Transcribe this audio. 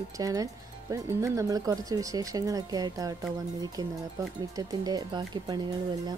Channel. അപ്പം ഇന്നും നമ്മൾ കുറച്ച് വിശേഷങ്ങളൊക്കെ ആയിട്ടാണ് കേട്ടോ വന്നിരിക്കുന്നത്. അപ്പം മുറ്റത്തിന്റെ ബാക്കി പണികളുമെല്ലാം.